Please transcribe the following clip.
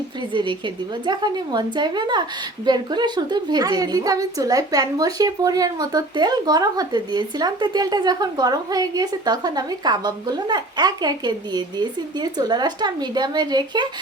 ফ্রিজে রেখে দিব, যখনই মন চাইবে না বের করে শুধু ভেজে নিব। এদিকে আমি চুলায় প্যান বসিয়ে পরিমাণ মতো তেল গরম হতে দিয়েছিলাম। তো তেলটা যখন গরম হয়ে গিয়েছে তখন আমি কাবাবগুলো না এক একে দিয়ে দিয়েছি। দিয়ে চুলা রাসটা মিডিয়ামে রেখে